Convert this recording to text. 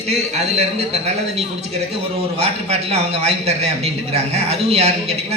அதுல இருந்து நல்ல தண்ணி குடிச்சுக்கிறதுக்கு ஒரு ஒரு வாட்டர் பாட்டிலும் அவங்க வாங்கி தர்றேன் அப்படின்னு இருக்கிறாங்க. அதுவும் யாருன்னு கேட்டிங்கன்னா.